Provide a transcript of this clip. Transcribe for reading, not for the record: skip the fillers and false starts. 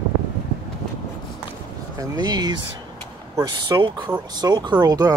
And these were so curled up.